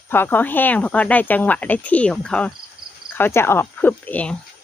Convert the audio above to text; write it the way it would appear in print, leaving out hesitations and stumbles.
พอเขาแห้งพอเขาได้จังหวะได้ที่ของเขา เขาจะออกพึบเอง